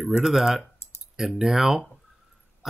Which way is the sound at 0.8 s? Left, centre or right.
Left.